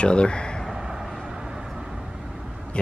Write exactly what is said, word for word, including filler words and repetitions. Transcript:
Other.